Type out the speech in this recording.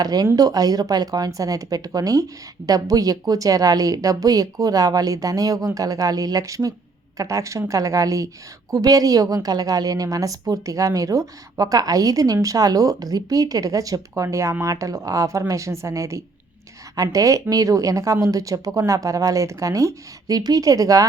రెండు 5 రూపాయల కాయిన్స్ అనేది పెట్టుకొని డబ్బు ఎక్కువ చేరాలి, డబ్బు ఎక్కువ రావాలి, ధనయోగం కలగాలి, లక్ష్మి కటాక్షం కలగాలి, కుబేర యోగం కలగాలి అని మనస్ఫూర్తిగా మీరు ఒక 5 నిమిషాలు రిపీటెడ్గా చెప్పుకోండి ఆ మాటలు, ఆ అఫర్మేషన్స్ అనేది. అంటే మీరు వెనక ముందు చెప్పుకున్నా పర్వాలేదు, కానీ రిపీటెడ్గా.